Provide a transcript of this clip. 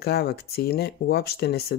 Vakcine uopšte ne sadrže.